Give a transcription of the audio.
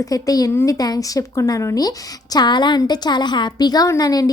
అయితే ఎన్ని thanks చెప్పుకున్నానో. చాలా అంటే చాలా హ్యాపీగా ఉన్నానండి.